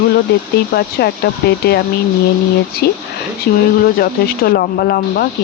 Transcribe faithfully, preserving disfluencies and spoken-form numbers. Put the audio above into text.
গুলো দেখতেই পাচ্ছ, একটা প্লেটে আমি নিয়ে নিয়েছি। সিমুইগুলো যথেষ্ট লম্বা লম্বা।